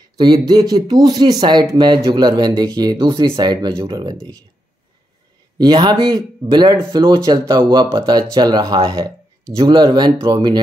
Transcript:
तो ये देखिए दूसरी साइड में जुगुलर वेन देखिए, दूसरी साइड में जुगुलर वेन देखिए, यहाँ भी ब्लड फ्लो चलता हुआ पता चल रहा है, jugular vein prominent.